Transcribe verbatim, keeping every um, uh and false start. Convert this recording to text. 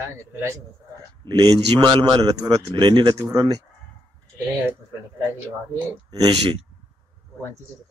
Leenjii maal maal irratti fudhatte? Bireenii irratti fudhanne? Bireenii irratti fudhanne, kilaasii dhumaa fi Eeshi. Wanti.